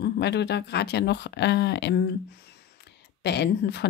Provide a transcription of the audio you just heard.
Weil du da gerade ja noch im Beenden von